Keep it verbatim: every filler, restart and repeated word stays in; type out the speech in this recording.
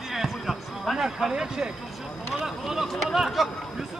Ömer kaleye çek. Kovala kovala kovala. Yusuf.